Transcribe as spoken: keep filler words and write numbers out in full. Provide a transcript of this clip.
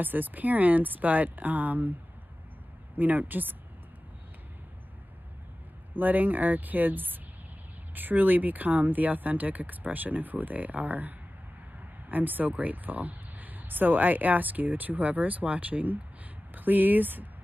As parents, but, um, you know, just letting our kids truly become the authentic expression of who they are. I'm so grateful. So I ask you, to whoever is watching, please.